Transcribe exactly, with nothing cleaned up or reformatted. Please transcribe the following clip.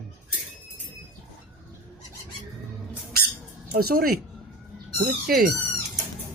Oh, sorry. Kulit ka eh.